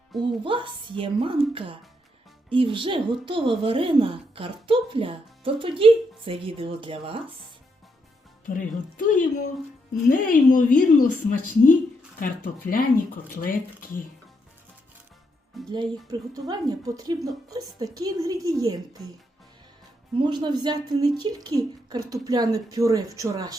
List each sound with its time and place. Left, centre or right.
0.2 s a woman's voice: centre
8.4 s a woman's voice: left
15.6 s speech: centre
16.3 s speech: centre
20.1 s speech: centre